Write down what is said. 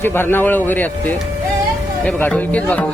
भरणावळ वगैरे असते. हे बघा, ढोलकीच बघा.